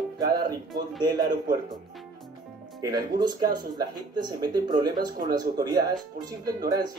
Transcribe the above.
Cada rincón del aeropuerto. En algunos casos la gente se mete en problemas con las autoridades por simple ignorancia.